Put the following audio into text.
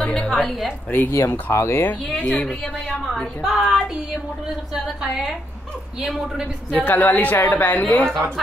हमने खा ली है और एक ही हम खा गए हैं। ये चल रही है भाई हमारी पार्टी। ये मोटू ने सबसे ज्यादा खाया है, ये मोटू ने भी सबसे ज्यादा कल वाली शर्ट पहन के।